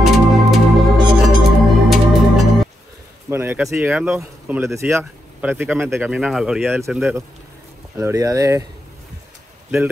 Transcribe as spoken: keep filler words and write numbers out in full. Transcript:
Bueno, ya casi llegando, como les decía, prácticamente caminas a la orilla del sendero, a la orilla de, del